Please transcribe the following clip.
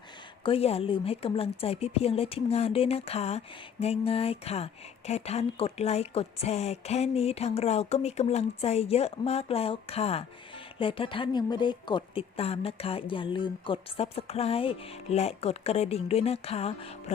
ก็อย่าลืมให้กำลังใจพี่เพียงและทีมงานด้วยนะคะ ง่ายๆค่ะ แค่ท่านกดไลค์กดแชร์ แค่นี้ทางเราก็มีกำลังใจเยอะมากแล้วค่ะ และถ้าท่านยังไม่ได้กดติดตามนะคะ อย่าลืมกด Subscribe และกดกระดิ่งด้วยนะคะ